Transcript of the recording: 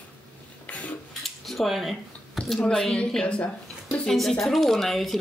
Skojar ni? Det var ingenting. En citron är ju till.